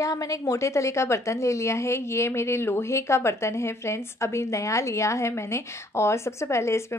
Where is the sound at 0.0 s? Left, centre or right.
Left.